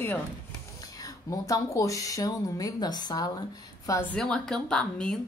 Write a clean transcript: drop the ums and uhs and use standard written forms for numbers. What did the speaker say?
Ó. Montar um colchão no meio da sala, fazer um acampamento.